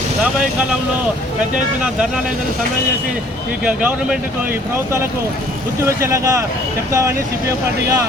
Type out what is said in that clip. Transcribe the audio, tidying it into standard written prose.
రాబోయే కాలంలో పెద్ద ఎత్తున ధర్నాలు ఏదైనా సమ్మె చేసి ఈ గవర్నమెంట్కు, ఈ ప్రభుత్వాలకు బుద్ధి వచ్చేలాగా చెప్తామని సిపిఎం పార్టీగా.